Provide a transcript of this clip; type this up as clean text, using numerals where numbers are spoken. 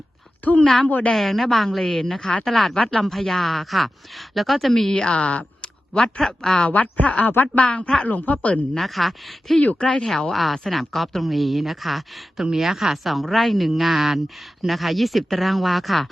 ทุ่งน้ำบัวแดงนะบางเลนนะคะ ตลาดวัดลำพญาค่ะ แล้วก็จะมี วัดบางพระหลวงพ่อเปิ่นนะคะ ที่อยู่ใกล้แถวสนามกอล์ฟตรงนี้นะคะ ตรงนี้ค่ะ2 ไร่1 งานนะคะ20 ตารางวาค่ะ